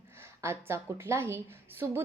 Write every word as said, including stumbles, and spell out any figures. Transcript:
आजचा कुठलाही सुबुद्ध.